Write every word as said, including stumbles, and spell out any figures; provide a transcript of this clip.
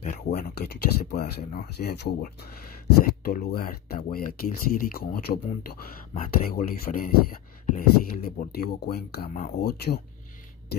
Pero bueno, qué chucha se puede hacer, ¿no? Así es el fútbol. Sexto lugar está Guayaquil City con ocho puntos, más tres goles de diferencia. Le sigue el Deportivo Cuenca más ocho.